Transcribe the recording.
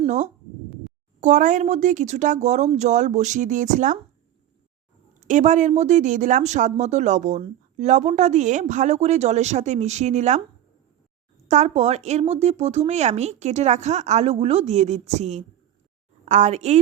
কড়াইয়ের মধ্যে কিছুটা গরম জল বসিয়ে দিয়েছিলাম। এবার এর মধ্যে দিয়ে দিলাম স্বাদ মতো লবণ। লবণটা দিয়ে ভালো করে জলের সাথে মিশিয়ে নিলাম। তারপর এর মধ্যে প্রথমেই আমি কেটে রাখা আলুগুলো দিয়ে দিচ্ছি। আর এই